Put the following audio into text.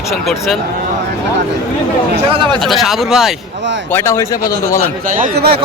করছেন। আচ্ছা শাহাবুর ভাই, কয়টা হয়েছে পর্যন্ত বলেন?